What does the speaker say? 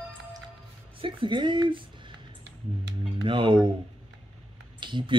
Sexy gays? No. Keep your